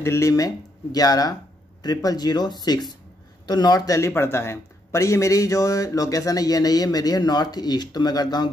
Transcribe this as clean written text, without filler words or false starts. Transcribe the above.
दिल्ली में 110006, तो नॉर्थ दिल्ली पड़ता है। पर ये मेरी जो लोकेशन है ये नहीं है, मेरी है नॉर्थ ईस्ट। तो मैं करता हूँ।